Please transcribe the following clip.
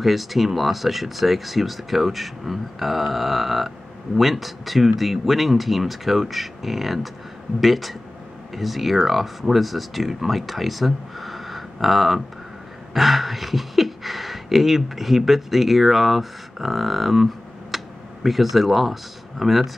His team lost, I should say, because he was the coach. Went to the winning team's coach and bit his ear off. What is this dude, Mike Tyson? He bit the ear off because they lost. I mean, that's